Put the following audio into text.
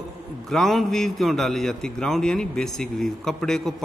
Ground weave क्यों डाली जाती है? ग्राउंड यानी बेसिक वीव, कपड़े को।